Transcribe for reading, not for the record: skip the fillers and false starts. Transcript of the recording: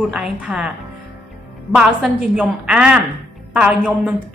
ខ្លួនឯងថាបើសិនជាខ្ញុំអានតើខ្ញុំនឹង